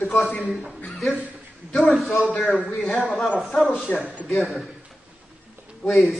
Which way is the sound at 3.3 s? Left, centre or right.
Centre.